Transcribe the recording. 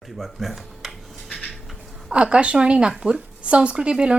बातम्या. आकाशवाणी नागपूर. संस्कृती भेलोण.